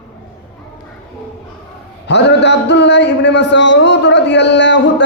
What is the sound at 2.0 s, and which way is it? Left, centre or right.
Speech, left.